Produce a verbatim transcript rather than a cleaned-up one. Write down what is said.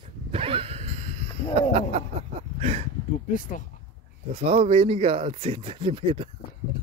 Oh, du bist doch... Das war weniger als zehn Zentimeter.